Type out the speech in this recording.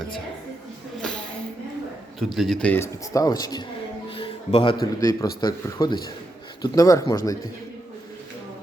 Тут для дітей є підставочки. Багато людей просто так приходить. Тут наверх можна йти.